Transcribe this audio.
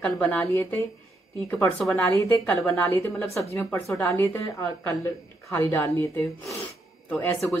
कल बना लिए थे, ठीक है, परसों बना लिए थे, कल बना लिए थे, मतलब सब्जी में परसों डाल लिए थे और कल खाली डाल लिए थे, तो ऐसे कुछ।